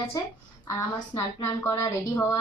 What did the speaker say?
গেছে। আর আমার স্নান টান করা, রেডি হওয়া।